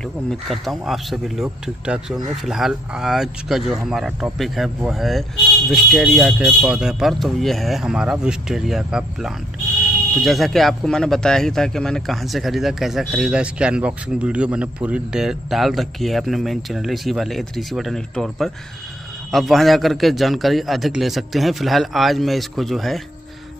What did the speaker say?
लोग, उम्मीद करता हूँ आप सभी लोग ठीक ठाक से होंगे। फ़िलहाल आज का जो हमारा टॉपिक है वो है विस्टेरिया के पौधे पर। तो ये है हमारा विस्टेरिया का प्लांट। तो जैसा कि आपको मैंने बताया ही था कि मैंने कहाँ से ख़रीदा, कैसे ख़रीदा, इसकी अनबॉक्सिंग वीडियो मैंने पूरी डाल रखी है अपने मेन चैनल इसी वाले इदरीसी बटन स्टोर पर। आप वहाँ जा कर के जानकारी अधिक ले सकते हैं। फ़िलहाल आज मैं इसको जो है